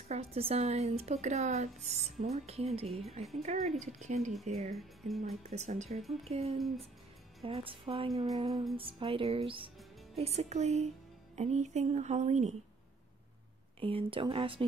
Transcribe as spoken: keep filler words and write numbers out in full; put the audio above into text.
Cross designs, polka dots, more candy. I think I already did candy there in like the center. Pumpkins, bats flying around, spiders, basically anything Halloweeny. And don't ask me.